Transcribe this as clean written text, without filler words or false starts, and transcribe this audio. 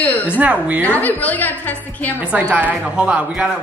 Isn't that weird? Now we really got to test the camera. It's like diagonal. Hold on, we got to.